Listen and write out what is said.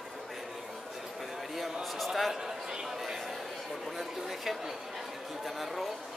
de lo que deberíamos estar. Por ponerte un ejemplo, en Quintana Roo,